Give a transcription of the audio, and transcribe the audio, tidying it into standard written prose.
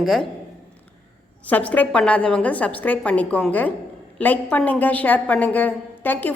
Subscribe பண்ணாதவங்க subscribe பண்ணிக்கோங்க. Like பண்ணுங்கள், ஷேர் பண்ணுங்கள். Thank you.